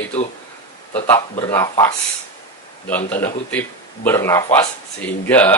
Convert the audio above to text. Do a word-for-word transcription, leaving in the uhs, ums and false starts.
Itu tetap bernafas, dalam tanda kutip bernafas, sehingga.